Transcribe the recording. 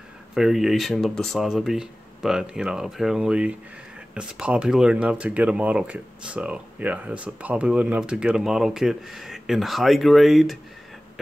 variation of the Sazabi, but you know, apparently it's popular enough to get a model kit. So yeah, it's popular enough to get a model kit in high grade.